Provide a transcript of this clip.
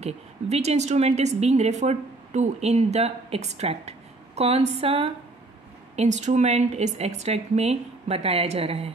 Okay, which instrument is being referred to in the extract? कौन सा instrument इस extract में बताया जा रहा है?